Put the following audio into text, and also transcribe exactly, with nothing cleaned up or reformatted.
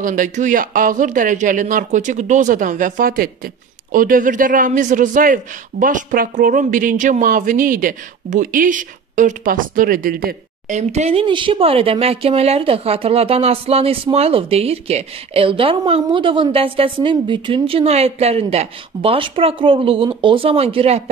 Güya ağır dərəcəli narkotik dozadan vəfat etdi. O dövrdə Ramiz Rzayev baş prokurorun birinci müavini idi. Bu iş ört-basdır edildi. M T-nin işi barədə məhkəmələri də xatırladan Aslan İsmayılov deyir ki, Eldar Mahmudovun dəstəsinin bütün cinayətlərində baş prokurorluğun o zamanki rəhbəri